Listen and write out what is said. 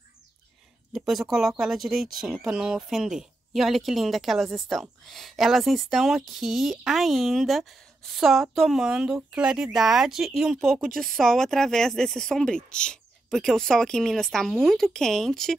Depois eu coloco ela direitinho pra não ofender. E olha que linda que elas estão. Elas estão aqui ainda só tomando claridade e um pouco de sol através desse sombrite. Porque o sol aqui em Minas tá muito quente.